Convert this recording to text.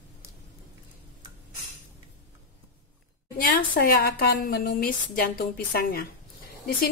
Selanjutnya saya akan menumis jantung pisangnya. Di sini